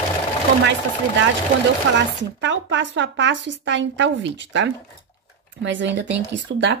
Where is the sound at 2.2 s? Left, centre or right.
Right.